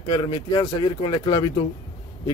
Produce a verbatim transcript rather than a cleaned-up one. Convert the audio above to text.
Permitían seguir con la esclavitud. Y